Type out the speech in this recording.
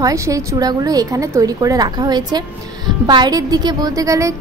হয় সেই চূড়াগুলো এখানে তৈরি করে রাখা হয়েছে। বাইরের দিকে বলতে গেলে।